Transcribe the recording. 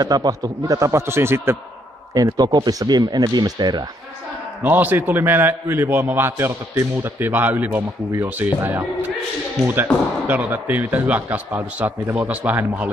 Mitä tapahtui siinä sitten ennen tuo kopissa ennen viimeistä erää? No siitä tuli meille ylivoima, vähän terotettiin, muutettiin vähän ylivoimakuvio siinä ja muuten terotettiin miten hyökkäyspäädyssä, että miten voitaisiin vähän enemmän.